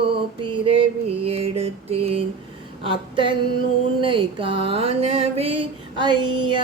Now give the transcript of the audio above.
பிறவி எடுத்தேன். அத்தன் உன்னை காணவே ஐயா.